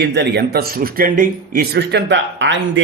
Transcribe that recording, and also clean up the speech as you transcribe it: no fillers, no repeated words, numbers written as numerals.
గింజలు ఎంత సృష్టి అండి! ఈ సృష్టి అంతా ఆయనదే.